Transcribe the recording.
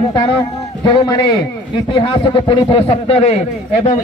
ସନ୍ତାନ ଯେଉଁମାନେ ଇତିହାସକୁ ପୁଣି ଥରେ ସ୍ୱପ୍ନରେ ଏବଂ।